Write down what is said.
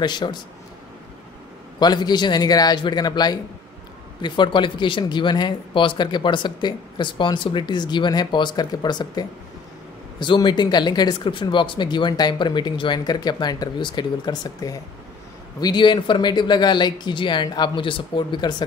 Freshers. Qualification any graduate can apply. Preferred qualification given है, pause करके पढ़ सकते। रिस्पॉन्सिबिलिटीज़ गिवन है, पॉज करके पढ़ सकते। जूम मीटिंग का लिंक है डिस्क्रिप्शन बॉक्स में, गिवन टाइम पर मीटिंग ज्वाइन करके अपना इंटरव्यू शेड्यूल कर सकते हैं। वीडियो इन्फॉर्मेटिव लगा लाइक कीजिए एंड आप मुझे सपोर्ट भी कर सकते।